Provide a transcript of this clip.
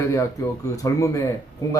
대학교 그 젊음의 공간.